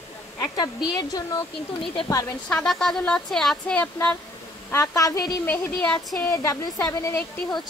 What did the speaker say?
একটা বিয়ের জন্য কিন্তু নিতে পারবেন। সাদা কাজল আছে, আছে আপনার কাভেরি মেহেদি আছে, W7 এর একটি হচ্ছে।